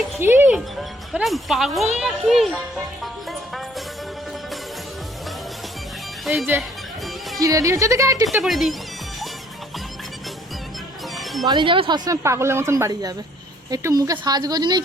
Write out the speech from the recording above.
কি তোরা পাগল নাকি? এই যে কি রেডি হচ্ছে, দেখে টিপটা পরে দিই। বাড়ি যাবে সবসময় পাগলের মতন বাড়ি যাবে, একটু মুখে সাজগোজ নেই।